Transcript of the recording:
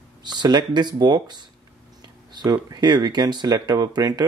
Select this box. So here we can select our printer.